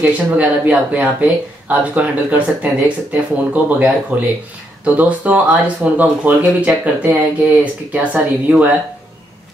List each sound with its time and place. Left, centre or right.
0.0 s speech: centre